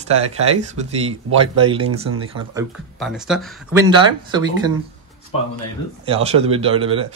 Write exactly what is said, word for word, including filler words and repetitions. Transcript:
Staircase with the white railings and the kind of oak banister. A window, so we can... Spy on the neighbours. Yeah, I'll show the window in a minute.